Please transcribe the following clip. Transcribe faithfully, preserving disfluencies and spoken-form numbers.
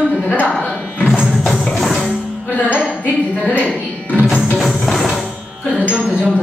Jum.